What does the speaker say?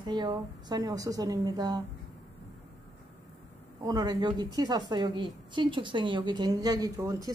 안녕하세요. 선희 옥수선입니다. 오늘은 여기 티사스, 여기 신축성이 여기 굉장히 좋은.